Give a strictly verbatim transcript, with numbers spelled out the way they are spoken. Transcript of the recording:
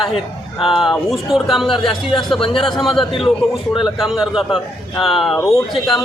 आहेत. ऊसतोड कामगार जास्तीत जास्त बंजारा समाजातील लोक ऊस तोडायला कामगार जातात. रोडचे काम.